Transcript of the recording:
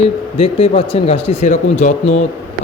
দেখতেই পাচ্ছেন গাছটি সেরকম যত্ন।